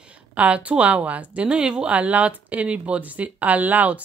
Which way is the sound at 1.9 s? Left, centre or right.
Right.